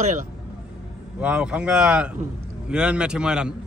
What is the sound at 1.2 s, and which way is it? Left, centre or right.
A man's voice, centre.